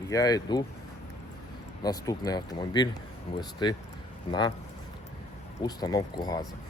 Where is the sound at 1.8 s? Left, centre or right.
Centre.